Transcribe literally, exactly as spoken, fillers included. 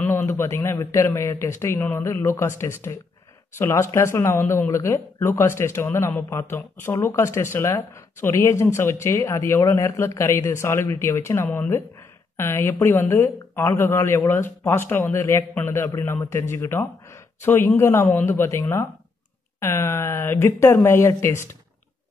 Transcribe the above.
ஒன்று வந்து பார்த்தீங்கன்னா Victor mayor test, இன்னொன்று வந்து Lucas test. So last கிளாஸில் நான் வந்து உங்களுக்கு லூகாஸ் டெஸ்ட்டை வந்து நம்ம பார்த்தோம். ஸோ லூகாஸ் டெஸ்ட்டில் ஸோ ரியேஜன்ஸை வச்சு அது எவ்வளோ நேரத்தில் கரையுது, சாலுபிலிட்டியை வச்சு நம்ம வந்து எப்படி வந்து ஆல்கஹால் எவ்வளோ ஃபாஸ்ட்டாக வந்து ரியாக்ட் பண்ணுது அப்படின்னு நம்ம தெரிஞ்சுக்கிட்டோம். ஸோ இங்கே நாம் வந்து பார்த்திங்கன்னா Victor mayor test.